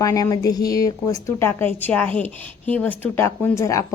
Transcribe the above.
पाण्यामध्ये ही एक वस्तू टाकायची आहे. ही वस्तू टाकून जर आपण.